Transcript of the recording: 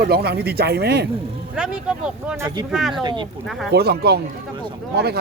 ร้องดังนี่ดีใจไหม แล้วมีกระบอกด้วยนะ15 โลนะคะ คนละสองกล่อง มีกระบอกด้วย มอบให้ใคร